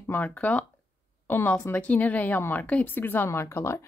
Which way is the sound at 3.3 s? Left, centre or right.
Left.